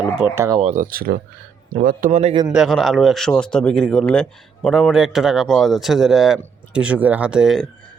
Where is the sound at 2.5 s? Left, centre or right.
Centre.